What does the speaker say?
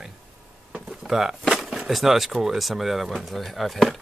But it's not as cool as some of the other ones I've had.